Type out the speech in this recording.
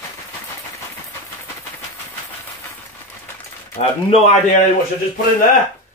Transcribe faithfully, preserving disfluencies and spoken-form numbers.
I have no idea how much I just put in there.